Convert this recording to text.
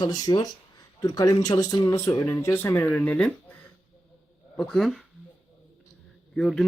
Çalışıyor. Dur, kalemin çalıştığını nasıl öğreneceğiz? Hemen öğrenelim. Bakın. Gördüğünüz